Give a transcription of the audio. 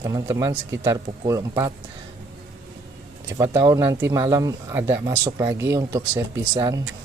Teman-teman, sekitar pukul 4. Siapa tahu nanti malam ada masuk lagi untuk servisan.